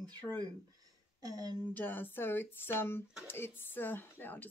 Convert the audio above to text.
Through. And so it's now I'll just